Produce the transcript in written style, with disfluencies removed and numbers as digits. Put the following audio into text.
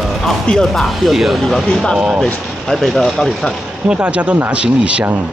啊，第二大，第二多的地方，第一大是台北的高铁站。因为大家都拿行李箱。